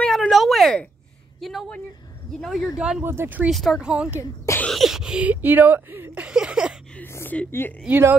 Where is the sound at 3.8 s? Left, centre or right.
Centre.